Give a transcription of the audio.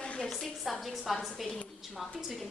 We have 6 subjects participating in each market, so you can